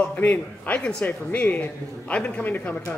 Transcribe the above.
I mean, I can say for me, I've been coming to Comic-Con.